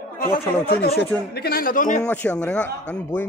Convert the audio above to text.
Khua tha lo chu ni se chuan kawng a chhe ang reng a kan buai.